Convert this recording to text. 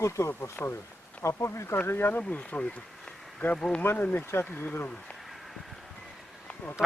Культуру построїв. А Попіль каже, я не буду строїти. Каже, бо в мене не хочуть люди робити. Отак.